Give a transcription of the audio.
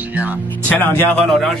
前两天和老张。